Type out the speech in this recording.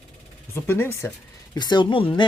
Зупинився і все одно не.